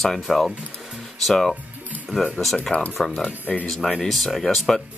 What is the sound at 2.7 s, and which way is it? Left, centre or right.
Speech, left.